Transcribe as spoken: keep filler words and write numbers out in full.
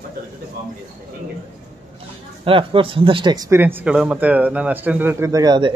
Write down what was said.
But ಅದ್ರ ಜೊತೆ comedy ಇರುತ್ತೆ. ಹೆಂಗೆ ಸರ್? ಅಲ್ಲ, ಅಫ್ಕೋರ್ಸ್ ಒಂದಷ್ಟು ಎಕ್ಸ್ಪೀರಿಯನ್ಸ್ಗಳು ಮತ್ತು ನಾನು ಅಸಿಸ್ಟೆಂಟ್ ಡೈರೆಕ್ಟರ್ ಇದ್ದಾಗ ಅದೇ.